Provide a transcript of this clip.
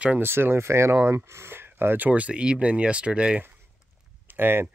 Turned the ceiling fan on towards the evening yesterday, and